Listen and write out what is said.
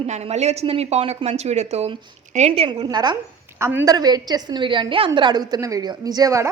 మళ్ళీ వచ్చిందని మీ పవన్ ఒక మంచి వీడియోతో. ఏంటి అనుకుంటున్నారా? అందరూ వెయిట్ చేస్తున్న వీడియో అండి, అందరూ అడుగుతున్న వీడియో. విజయవాడ.